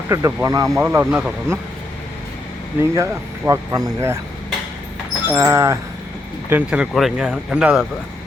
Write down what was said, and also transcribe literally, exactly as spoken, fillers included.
டாக்டர்கிட்ட போனால் முதல்ல அவர் என்ன சொல்கிறேன்னா, நீங்கள் வாக் பண்ணுங்கள், டென்ஷனை குறைங்க. ரெண்டாவது.